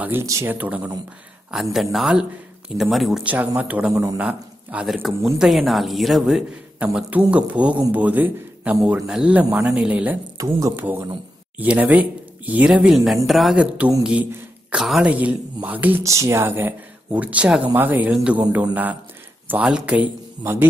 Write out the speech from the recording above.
மகிழ்ச்சியாக தொடங்கணும். அந்த நாள் இந்த மாதிரி உற்சாகமாக தொடங்கணும்னா அதற்கு முந்தைய நாள் இரவு நம்ம தூங்க போகும்போது நம்ம ஒரு நல்ல மனநிலையில் தூங்க போகணும். எனவே இரவில் நன்றாக தூங்கி காலையில் மகிழ்ச்சியாக உற்சாகமாக எழுந்து கொண்டோம்னா வாழ்க்கை மகிழ்ச்சி.